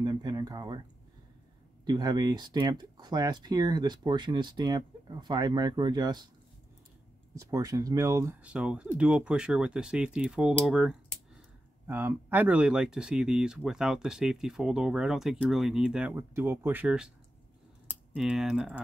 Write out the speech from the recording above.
Then pin and collar. Do have a stamped clasp here. This portion is stamped, 5 microadjust. This portion is milled, so dual pusher with the safety fold over. I'd really like to see these without the safety fold over. I don't think you really need that with dual pushers. And